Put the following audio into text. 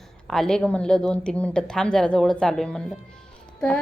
आले ग म्हणलं, 2-3 मिनटं थांब जरा, जवळच आलो आहे म्हणलं. तर.